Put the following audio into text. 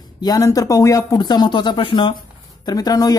यानंतर पाहूया पुढचा महत्वाचा प्रश्न. तर मित्रांनो,